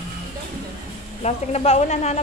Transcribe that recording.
Plastic na baunan, hanap.